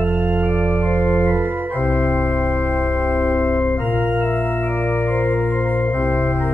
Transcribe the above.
(no speech)